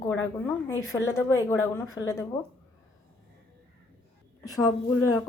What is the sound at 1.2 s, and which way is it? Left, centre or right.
Speech, centre.